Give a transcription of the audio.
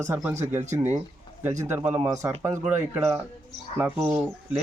సర్పంచ్ గెలిచిన తర్వాత మా సర్పంచ్ కూడా ఇక్కడ నాకు.